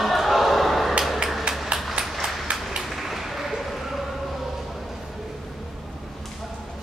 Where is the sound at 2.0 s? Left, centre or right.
Centre.